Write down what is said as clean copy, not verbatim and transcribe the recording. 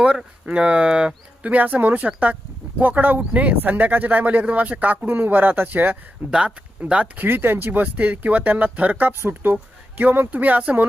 तुम्ही असं म्हणू शकता कोकडा उठणे, संध्याकाळच्या टायमाला एकदम असे काकडून उभा राहतात शेळ्या, दात दात खिळी त्यांची बसते किंवा त्यांना थरकाप सुटतो किंवा मग तुम्ही असं म्हणू.